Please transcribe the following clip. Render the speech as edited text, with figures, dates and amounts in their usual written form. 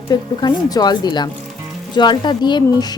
একটুখানি জল দিলাম। জলটা দিয়ে মিশিয়ে।